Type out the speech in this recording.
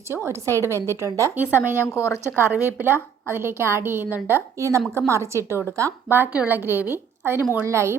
ഒരു സൈഡ് വെന്തിട്ടുണ്ട്. ഈ സമയം ഞാൻ കുറച്ച് കറിവേപ്പില അതിലേക്ക് ആഡ് ചെയ്യുന്നുണ്ട്. ഇനി നമുക്ക് മറിച്ചിട്ട് കൊടുക്കാം. ബാക്കിയുള്ള ഗ്രേവി അതിന് മുകളിലായി.